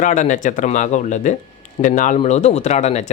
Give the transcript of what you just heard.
உத்திராட நட்சத்திரமாக உள்ளது. இந்த நாள் முழுவதும் உத்திராட நட்சத்திரம்.